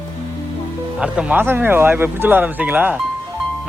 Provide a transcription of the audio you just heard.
அடுத்த மாதமே இப்போ எப்படி சொல்ல ஆரம்பிச்சிங்களா?